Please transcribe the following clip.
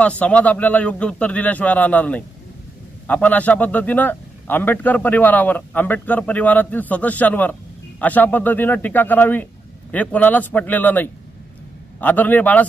समाज आपल्याला योग्य उत्तर दिल्याशिवाय राहणार नाही. आपण अशा पद्धतीनं आंबेडकर परिवारावर, आंबेडकर परिवारातील सदस्यांवर अशा पद्धतीनं टीका करावी हे कोणालाच पटलेलं नाही. आदरणीय बाळासाहेब.